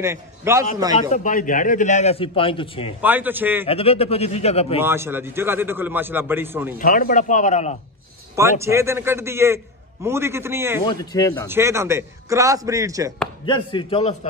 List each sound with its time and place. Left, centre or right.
0.0 s a man's voice: centre
1.1 s a man's voice: left
3.0 s a man's voice: centre
3.6 s a man's voice: left
4.7 s a man's voice: centre
6.8 s a man's voice: left
8.4 s a man's voice: centre
10.9 s speech: centre
11.4 s a man's voice: centre
13.5 s a man's voice: centre